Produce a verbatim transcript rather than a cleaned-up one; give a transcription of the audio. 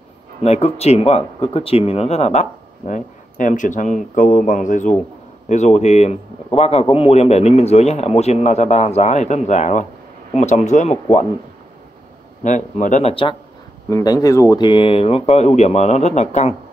Này cước chìm quá, cước cước chìm thì nó rất là đắt. Đấy, thế em chuyển sang câu bằng dây dù. Dây dù thì các bác có mua thì em để link bên dưới nhé. Em mua trên Lazada giá thì rất là rẻ thôi, có một trăm rưỡi một cuộn. Đấy, mà rất là chắc. Mình đánh dây dù thì nó có ưu điểm mà nó rất là căng.